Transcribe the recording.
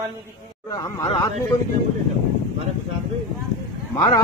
हमारा हाथ में कोई नहीं, हमारा।